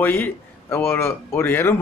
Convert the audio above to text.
போய் ஒரு எறும்பு.